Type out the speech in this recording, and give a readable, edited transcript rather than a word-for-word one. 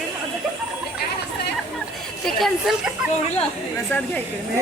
ते कॅन्सल. प्रसाद घ्या इकडे.